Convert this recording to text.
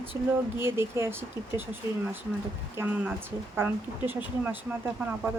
ছিল গিয়ে দেখে আসি কিপ্টে শাশুড়ির মাসিমাটা কেমন আছে, কারণ কিপ্টে শাশুড়ি মাসিমা তো এখন আপাতত।